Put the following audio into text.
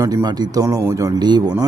တော်ဒီမှာဒီ၃လုံးကိုကျွန်တော်၄ပေါ့နော်။